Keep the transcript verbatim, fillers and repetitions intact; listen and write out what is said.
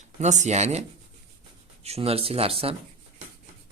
Nasıl yani? Şunları silersem.